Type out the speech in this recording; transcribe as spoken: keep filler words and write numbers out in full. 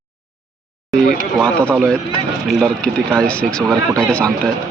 ती वार्ता चालू आहेत, फिल्डर किती काय सिक्स वगैरे कुठे आहे ते सांगतायत.